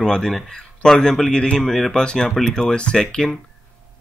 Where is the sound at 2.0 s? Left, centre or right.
Centre.